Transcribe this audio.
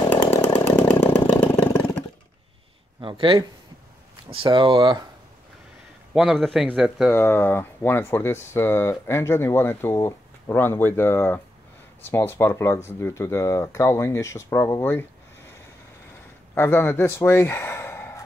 Okay, so one of the things that wanted for this engine, he wanted to run with the small spark plugs due to the cowling issues probably. I've done it this way.